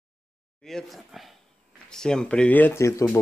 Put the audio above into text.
Привет. Всем привет, YouTube.